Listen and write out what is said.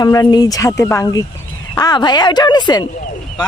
আমরা নিজ হাতে বাঙ্গি। ভাইয়া ওইটাও নিছেন?